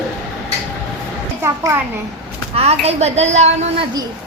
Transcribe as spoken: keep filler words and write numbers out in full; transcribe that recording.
ચાપવાને આ કઈ બદલવાનો નથી.